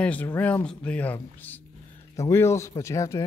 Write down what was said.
Change the rims, the wheels, but you have to